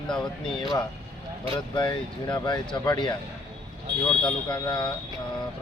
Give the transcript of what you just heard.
વતની એવા ભરતભાઈ ઝીણાભાઈ ચભાડિયા શિહોર તાલુકાના.